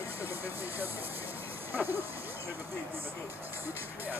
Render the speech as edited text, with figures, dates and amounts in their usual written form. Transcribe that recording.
Kommt jetzt nicht dazu.